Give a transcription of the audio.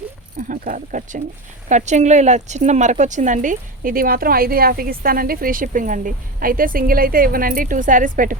ఆహా, కాదు, కట్చింగ్లో ఇలా చిన్న మరక వచ్చిందండి. ఇది మాత్రం 550కి ఇస్తానండి, ఫ్రీ షిప్పింగ్ అండి. అయితే సింగిల్ అయితే ఇవ్వనండి, 2 శారీస్ పెట్టుకో.